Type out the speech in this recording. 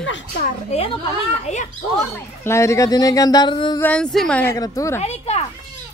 Ella no camina, ella corre. La Erika tiene que andar encima de esa criatura. Erika.